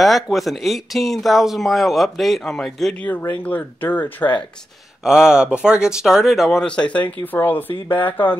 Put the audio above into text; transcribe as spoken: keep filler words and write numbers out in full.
Back with an eighteen thousand mile update on my Goodyear Wrangler DuraTracs. Uh, before I get started, I want to say thank you for all the feedback on